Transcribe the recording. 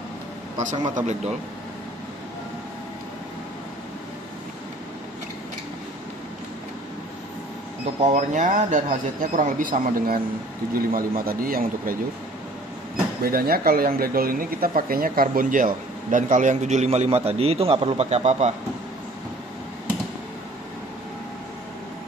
Pasang mata Black Doll. Untuk powernya dan HZ-nya kurang lebih sama dengan 755 tadi yang untuk Rejuve. Bedanya kalau yang Black Doll ini kita pakainya carbon gel, dan kalau yang 755 tadi itu nggak perlu pakai apa-apa.